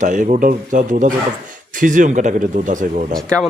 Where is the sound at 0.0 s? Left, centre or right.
Right.